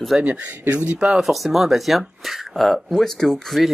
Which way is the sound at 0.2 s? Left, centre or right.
Right.